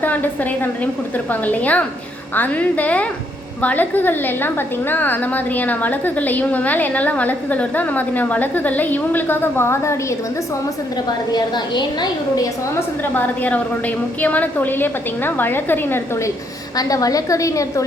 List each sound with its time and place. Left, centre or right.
0.0 s a woman's voice: left
11.3 s a woman's voice: left
13.1 s a woman's voice: left
16.7 s a woman's voice: left